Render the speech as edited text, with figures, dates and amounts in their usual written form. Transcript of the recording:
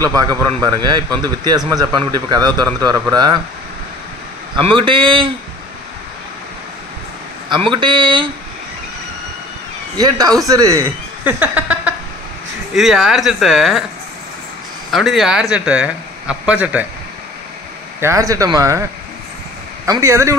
பார்க்க போகிறோன்னு பாருங்கள். இப்போ வந்து வித்தியாசமாக ஜப்பான் குட்டி இப்போ கதவை திறந்துட்டு வரப்போகிறா. அம்முக்குட்டி, அம்முக்குட்டி, ஏன் டவுசரு? இது யார் சட்டை? அப்படி இது யார் சட்டை? அப்பா சட்டை. யார் சட்டம்மா? அப்படி எதடி?